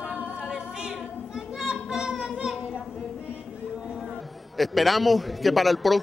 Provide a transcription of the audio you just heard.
Esperamos que para el próximo